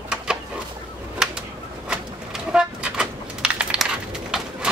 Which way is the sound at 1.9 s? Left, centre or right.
Centre.